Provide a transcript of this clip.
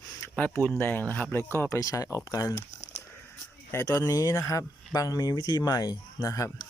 ป้ายปูนแดงนะครับ แล้วก็ไปใช้อบกัน แต่ตอนนี้นะครับบังมีวิธีใหม่นะครับ